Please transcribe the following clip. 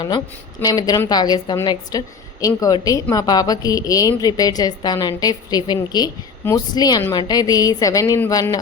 మేమిద్దరం తాగేస్తాం. నెక్స్ట్ ఇంకోటి, మా పాపకి ఏం ప్రిపేర్ చేస్తానంటే టిఫిన్కి ముస్లి అనమాట. ఇది 7 in 1.